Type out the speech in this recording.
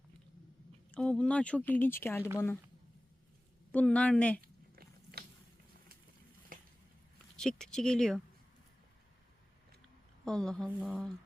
Ama bunlar çok ilginç geldi bana. Bunlar ne? Çektikçe geliyor. Allah Allah.